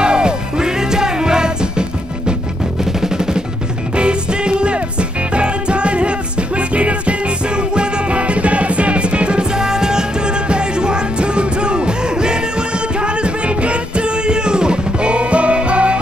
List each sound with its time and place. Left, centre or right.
0.0 s music: right
2.8 s music: centre
3.9 s music: right